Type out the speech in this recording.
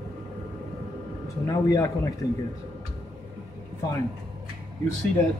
So now we are connecting it. Fine. You see that?